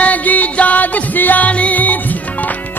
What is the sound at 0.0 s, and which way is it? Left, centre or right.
Music, left.